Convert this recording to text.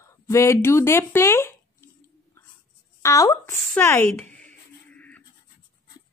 Where do they play? Outside.